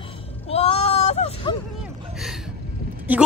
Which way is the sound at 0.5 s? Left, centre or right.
Centre.